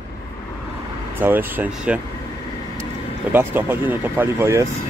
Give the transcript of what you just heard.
Całe szczęście. Webasto chodzi, no to paliwo jest.